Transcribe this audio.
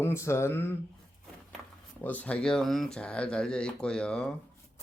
용선 꽃 사경 잘 달려 있고요.